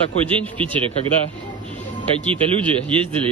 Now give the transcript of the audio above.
Такой день в Питере, когда какие-то люди ездили.